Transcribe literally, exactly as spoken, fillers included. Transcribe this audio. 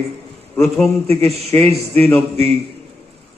প্রথম থেকে শেষ দিন অবধি।